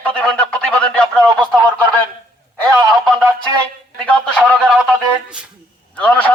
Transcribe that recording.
প্রতিবেদনটি আপনারা উপস্থাপন করবেন, এই আহ্বান রাখছি। দিগন্ত সড়কের আওতাধীন।